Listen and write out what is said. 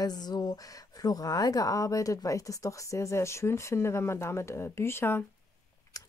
So floral gearbeitet, weil ich das doch sehr, sehr schön finde, wenn man damit Bücher